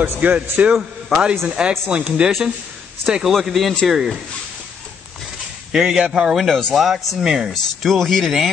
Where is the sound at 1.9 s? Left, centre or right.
Right.